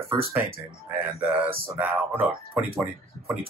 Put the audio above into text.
First painting, and so now, oh no, 2020, 20.